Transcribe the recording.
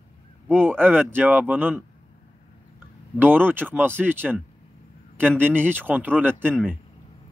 Bu evet cevabının doğru çıkması için kendini hiç kontrol ettin mi?